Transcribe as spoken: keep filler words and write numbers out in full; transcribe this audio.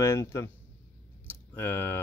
Uh,